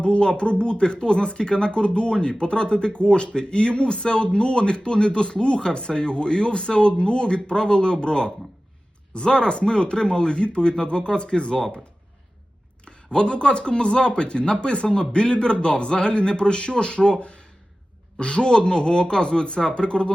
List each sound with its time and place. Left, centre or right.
0.0 s speech: left
12.8 s speech: left